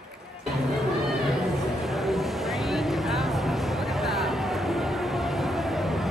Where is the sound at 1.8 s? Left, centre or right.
Centre.